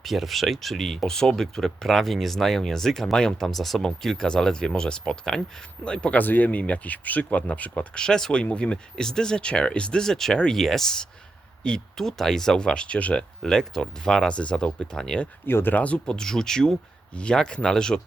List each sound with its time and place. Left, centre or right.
0.0 s speech: centre
3.4 s speech: centre; by 6.1 s left
6.1 s speech: left
7.8 s speech: centre
8.4 s speech: left
12.0 s speech: centre
12.5 s speech: left
13.4 s speech: centre
14.3 s speech: left
14.5 s speech: centre
15.4 s speech: left
15.7 s speech: left
16.0 s speech: centre